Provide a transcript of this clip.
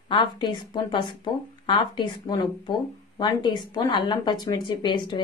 Half tea spoon పసుపు, half tea spoon ఉప్పు, 1 tea spoon అల్లం పచ్చిమిర్చి పేస్ట్.